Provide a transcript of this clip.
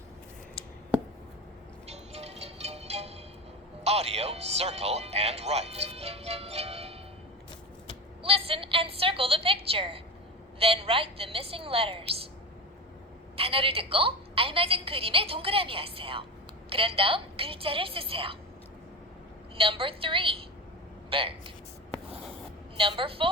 Audio, circle, and write. Listen and circle the picture. Then write the missing letters. 단어를 듣고 알맞은 그림에 동그라미 하세요. 그런 다음 글자를 쓰세요. Number 3. Bank. Number 4.